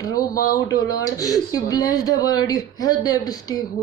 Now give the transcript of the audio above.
Roam out, O Lord. You bless them, O Lord. You help them to stay home.